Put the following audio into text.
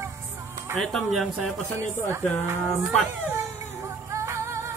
Item yang saya pesan itu ada 4.